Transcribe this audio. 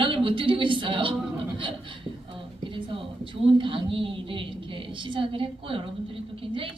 연락을 못 드리고 있어요. 그래서 좋은 강의를 이렇게 시작을 했고 여러분들이 또 굉장히.